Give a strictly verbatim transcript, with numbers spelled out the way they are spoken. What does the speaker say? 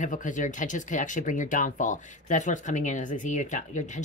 Because your intentions could actually bring your downfall. Because that's what's coming in. As I see your, your intentions.